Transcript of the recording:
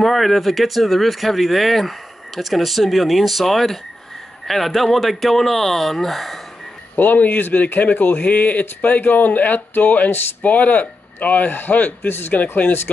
Worried if it gets into the roof cavity there, it's going to soon be on the inside, and I don't want that going on. Well, I'm going to use a bit of chemical here. It's Baygon Outdoor and Spider. I hope this is going to clean this